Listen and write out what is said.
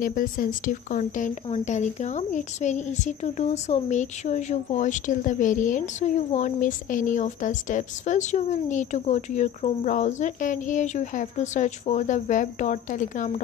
Enable sensitive content on Telegram. It's very easy to do, so make sure you watch till the very end so you won't miss any of the steps. First, you will need to go to your Chrome browser and here you have to search for the web.telegram.